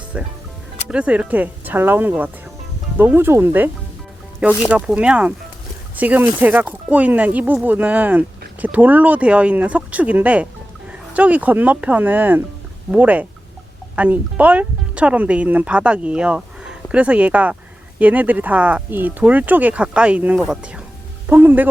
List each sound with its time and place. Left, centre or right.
0.9 s speech: centre
4.7 s speech: centre